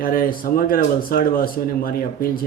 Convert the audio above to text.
ત્યારે સમગ્ર વલસાડવાસીઓને મારી અપીલ છે.